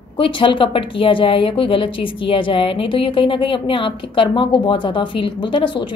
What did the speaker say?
कोई छल कपट किया जाए या कोई गलत चीज़ किया जाए, नहीं तो ये कहीं ना कहीं अपने आप के कर्मा को बहुत ज़्यादा फील, बोलते हैं ना, सोच।